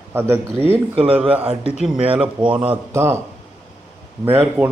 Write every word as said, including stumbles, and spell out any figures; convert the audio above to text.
அந்த க்ரீன் கலரை அடித்து மேலே போனால் தான் மேற்கொண்டு.